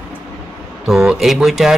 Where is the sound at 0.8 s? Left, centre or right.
Centre.